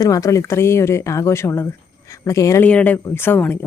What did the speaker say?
മാത്രമല്ല ഇത്രയും ഒരു ആഘോഷമുള്ളത്. നമ്മുടെ കേരളീയരുടെ ഉത്സവമാണ്.